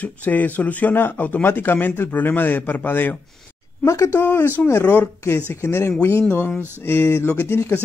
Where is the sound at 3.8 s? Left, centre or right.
Left.